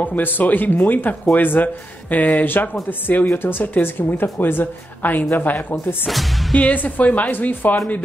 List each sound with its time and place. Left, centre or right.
0.0 s speech: left
6.0 s speech: centre
6.5 s speech: left